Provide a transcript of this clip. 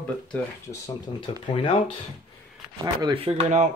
But just something to point out. Not really figuring out.